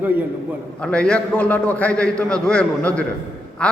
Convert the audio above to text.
જોયેલું, બોલો. એટલે એક ડોલ લાડવા ખાઈ જાય એ તમે જોયેલું નજરે.